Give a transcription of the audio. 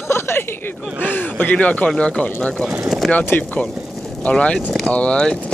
Okej, nu har jag koll, nu har jag koll, nu har jag koll. Nu har jag typ koll. Alright, alright.